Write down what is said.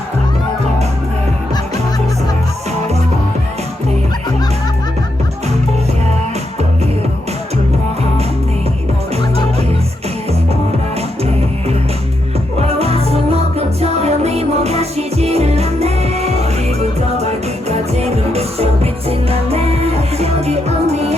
월화수목금토일 미모가 쉬지를 않네. 머리부터 발끝까지 눈부셔 빛이 나네. 저기.